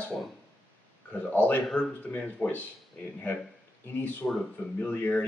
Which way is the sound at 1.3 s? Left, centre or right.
Left.